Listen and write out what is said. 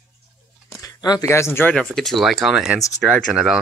I hope you guys enjoyed. Don't forget to like, comment, and subscribe. Turn that bell.